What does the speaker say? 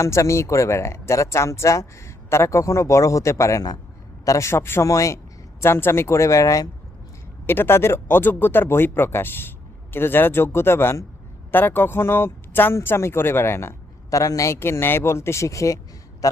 চামচামি করে বেড়ায়। যারা চামচা তারা কখনো বড় হতে পারে না, তারা সব সময় চামচামি করে বেড়ায়। এটা তাদের অযোগ্যতার বহিঃপ্রকাশ। কিন্তু যারা যোগ্যতাবান তারা কখনো চামচামি করে বেড়ায় না, তারা ন্যায়কে ন্যায় বলতে শিখে। তারা।